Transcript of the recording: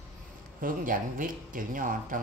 Hướng dẫn viết chữ Nho trong.